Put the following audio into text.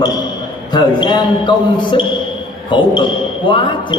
Thời gian công sức khổ cực quá chừng.